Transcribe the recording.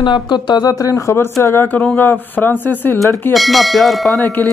आपको ताज़ा तरीन खबर से आगाह करूंगा। फ्रांसीसी लड़की अपना प्यार पाने के लिए।